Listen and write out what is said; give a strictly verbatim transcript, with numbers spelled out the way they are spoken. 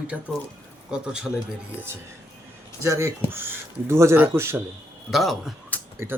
এটা তো কত সালে বেরিয়েছে? হাজার একুশ। দু হাজার একুশ সালে। দাও, এটা।